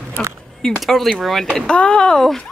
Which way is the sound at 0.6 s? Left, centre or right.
Centre.